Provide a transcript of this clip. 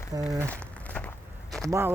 Małe.